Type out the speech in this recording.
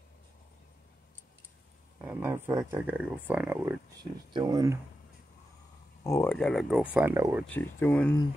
As a matter of fact, I gotta go find out what she's doing. Oh, I gotta go find out what she's doing.